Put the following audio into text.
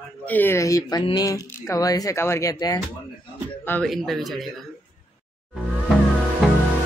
ये रही पन्नी, कवर, इसे कवर कहते हैं। अब इन पे भी चढ़ेगा।